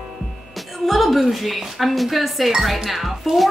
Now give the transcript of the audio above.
A little bougie, I'm gonna say it right now.